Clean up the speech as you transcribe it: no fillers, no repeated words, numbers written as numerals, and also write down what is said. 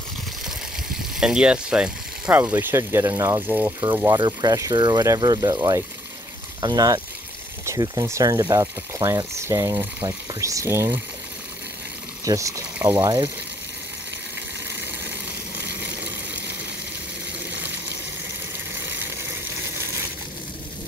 And yes, I probably should get a nozzle for water pressure or whatever, but like, I'm not too concerned about the plant staying like pristine, just alive.